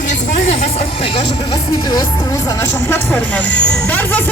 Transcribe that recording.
Nie zwalnia was od tego, żeby was nie było z tyłu za naszą platformą. Bardzo